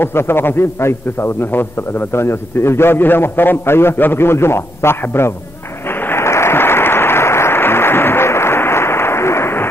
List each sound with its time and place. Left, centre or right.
0.0 s a man's voice: left
5.9 s applause: left